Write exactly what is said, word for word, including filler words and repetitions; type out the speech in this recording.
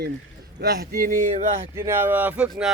Vehdini vehdina ve vafıkna.